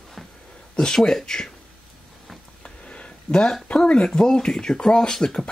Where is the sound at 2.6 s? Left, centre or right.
Left.